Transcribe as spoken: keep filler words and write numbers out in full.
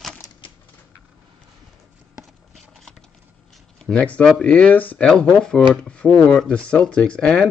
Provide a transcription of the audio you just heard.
Next up is Al Horford for the Celtics and